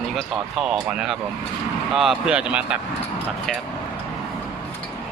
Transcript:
นี่ก็ถอดท่อออกก่อนนะครับผม ก็เพื่อจะมาตัดแคป